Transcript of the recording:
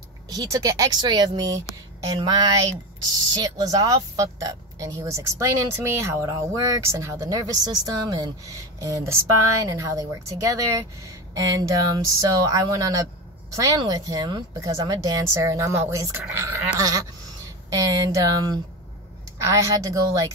He took an x-ray of me and my shit was all fucked up. And he was explaining to me how it all works and how the nervous system and the spine and how they work together. And so I went on a plan with him because I'm a dancer and I'm always and I had to go like